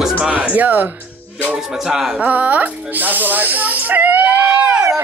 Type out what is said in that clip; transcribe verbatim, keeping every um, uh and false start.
It's mine. Yo. Don't waste my time. Uh-huh. And that's what I.